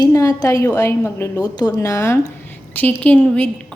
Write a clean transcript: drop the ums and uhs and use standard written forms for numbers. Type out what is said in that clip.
Na tayo ay magluluto ng chicken with